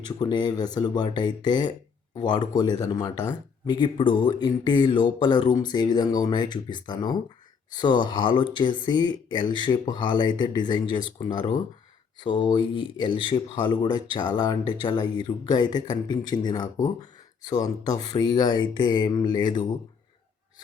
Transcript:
ఎంచుకునే వెసులుబాటు అయితే వాడుకోలేదన్నమాట. మీకు ఇప్పుడు ఇంటి లోపల రూమ్స్ ఏ విధంగా ఉన్నాయో చూపిస్తాను. సో హాల్ వచ్చేసి L shape hall అయితే డిజైన్ చేసుకున్నారు. సో ఈ L shape hall కూడా చాలా అంటే చాలా ఇరుగ్గా అయితే కనిపించింది నాకు. సో అంత ఫ్రీగా అయితే ఏం లేదు.